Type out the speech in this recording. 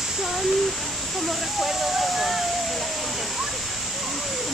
Son como recuerdos de amor de la gente.